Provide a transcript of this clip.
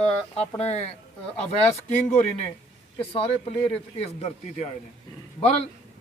اپنے اویس کنگ ہوری نیں، ایہہ سارے پلیئر اس دھرتی تے آئے نیں۔ بہرحال۔